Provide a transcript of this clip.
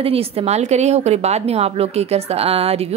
दिन इस्तेमाल करे है, ओकरे बाद में हम आप लोग के एकर रिव्यू।